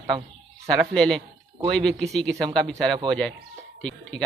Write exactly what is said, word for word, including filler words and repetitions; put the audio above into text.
हूँ। सर्फ ले लें, कोई भी किसी किस्म का भी सर्फ हो जाए, ठीक ठीक है।